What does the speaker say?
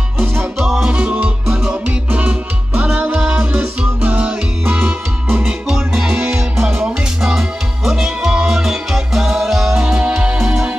Buscando su palomita para darle su maíz. Cuni, cuni, palomita, cuni, cuni, que caray.